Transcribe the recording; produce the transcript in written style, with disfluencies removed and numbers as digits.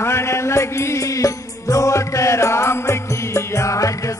लगी जोत राम की आज।